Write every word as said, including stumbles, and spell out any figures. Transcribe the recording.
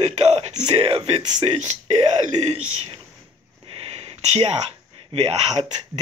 Alter, sehr witzig, ehrlich. Tja, wer hat